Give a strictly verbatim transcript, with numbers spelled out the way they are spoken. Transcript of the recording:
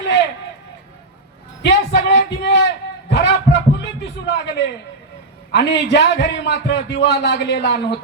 ते सगळे दिवे घरा प्रफुल्लित दिसू लागले आणि ज्या घरी मात्र दिवा लागलेला नव्हता.